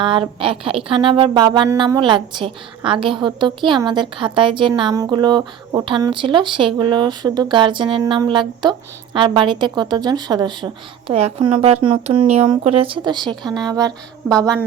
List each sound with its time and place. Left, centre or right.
0.0 s a woman's voice: right